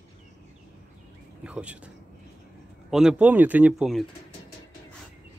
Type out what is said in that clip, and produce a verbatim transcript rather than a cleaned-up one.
Не хочет. Он и помнит, и не помнит.